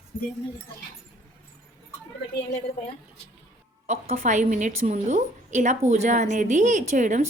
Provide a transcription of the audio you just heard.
ఒక్క 5 మినిట్స్ ముందు ఇలా పూజ అనేది చేయడం.